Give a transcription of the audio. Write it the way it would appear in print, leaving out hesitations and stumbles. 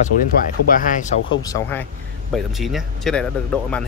Số điện thoại 032 6062 789 nhé. Chiếc này đã được độ màn.